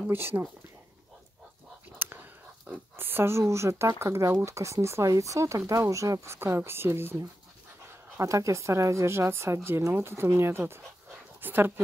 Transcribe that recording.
Обычно сажу уже так, когда утка снесла яйцо, тогда уже опускаю к селезню. А так я стараюсь держаться отдельно. Вот тут у меня этот старпер.